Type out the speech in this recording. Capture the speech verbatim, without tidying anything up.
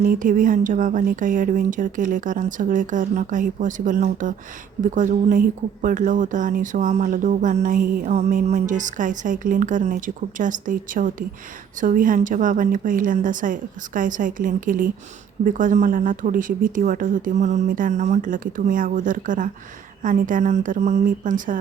आणि इथे विहानच्या बाबांनी काही ॲडव्हेंचर केले, कारण सगळे करणं काही पॉसिबल नव्हतं, because ऊनही खूप पडलं होतं आणि सो आम्हाला दोघांनाही मेन म्हणजे स्काय सायकलिंग करण्याची खूप जास्त इच्छा होती. सो विहानच्या बाबांनी पहिल्यांदा साय स्काय सायकलिंग केली, because मला ना थोडीशी भीती वाटत होती, म्हणून मी त्यांना म्हटलं की तुम्ही अगोदर करा आणि त्यानंतर मग मी पण सा.